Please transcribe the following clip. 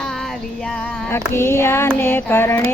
આવ્યા. કિયાને કરણે.